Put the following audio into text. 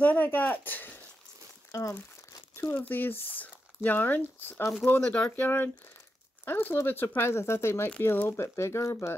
Then I got two of these yarns, glow-in-the-dark yarn. I was a little bit surprised. I thought they might be a little bit bigger, but